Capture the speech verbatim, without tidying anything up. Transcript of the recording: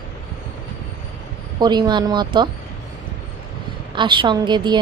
পরিমাণ মতো। আর সঙ্গে দিয়ে।